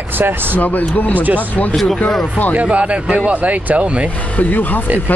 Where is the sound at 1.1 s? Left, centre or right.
Right.